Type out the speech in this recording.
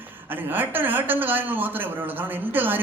അല്ലെങ്കിൽ ഏട്ടന്റെ കാര്യങ്ങൾ മാത്രമേ പറയുള്ളൂ. കാരണം എന്റെ കാര്യം.